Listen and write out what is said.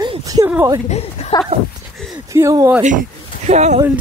Feel mooi. Feel mooi. Goud.